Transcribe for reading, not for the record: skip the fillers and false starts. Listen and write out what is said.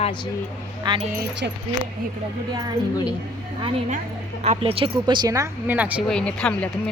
आजी आणि छक्कू इकडं गुड्या आणि मी. आणि ना आपल्या छक्कूपाशी ना मीनाक्षी वहिनी थांबल्यात.